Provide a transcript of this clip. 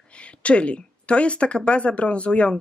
Czyli to jest taka baza brązująca.